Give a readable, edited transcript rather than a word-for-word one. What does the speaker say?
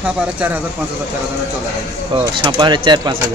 সাপাহারে 4000 5000 টাকা দামে চলে হয়। ও, সাপাহারে 4-5 হাজার।